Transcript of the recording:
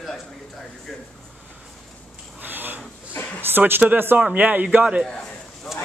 When I get tired, you're good. Switch to this arm. Yeah, you got it.